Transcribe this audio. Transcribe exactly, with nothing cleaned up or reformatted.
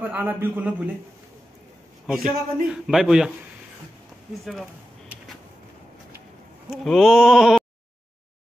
पर आना बिल्कुल ना भूलें। इस जगह पर नहीं, बाय पूजा। इस जगह पर। ओ।